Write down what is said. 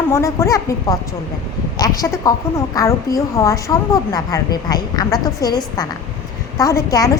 মনে করে আপনি পথ চলবেন। একসাথে কখনো কারো প্রিয় হওয়া সম্ভব না রে ভাই, আমরা তো ফেরেশতা না। তাহলে কেন?